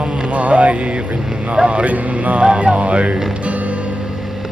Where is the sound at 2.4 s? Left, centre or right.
Right.